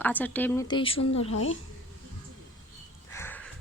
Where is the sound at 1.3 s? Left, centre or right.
Left.